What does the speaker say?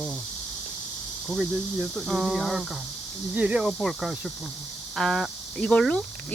그게 이제 이게 또 이게 할까? 이게 이래 엎을까 싶어. 아, 이걸로?